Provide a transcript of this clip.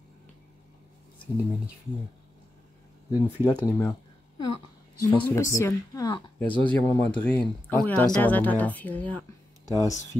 Ich sehe nämlich nicht viel. Denn viel hat er nicht mehr. Ja. Nur noch ein Ist fast wieder bisschen. Ja. Der soll sich aber nochmal drehen. Ach, da ist Oh ja, an der Seite hat er aber noch mehr. viel, ja. Da ist viel.